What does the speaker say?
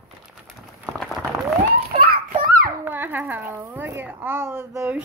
Wow, look at all of those.